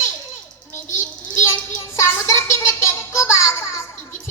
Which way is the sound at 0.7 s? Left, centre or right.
Left.